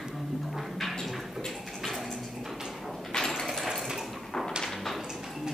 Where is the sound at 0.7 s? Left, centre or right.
Centre.